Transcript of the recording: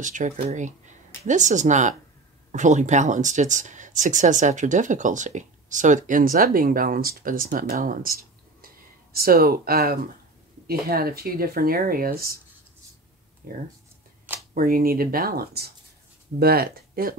Trickery. This is not really balanced. It's success after difficulty. So it ends up being balanced, but it's not balanced. So you had a few different areas here where you needed balance, but it